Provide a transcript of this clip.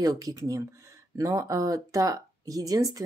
Тарелки к ним. Но та единственная.